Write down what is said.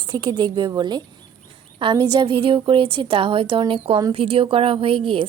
থেকে দেখবে বলে। আমি যা ভিডিও করেছি তা হয়তো অনেক কম ভিডিও করা হয়ে গিয়েছে।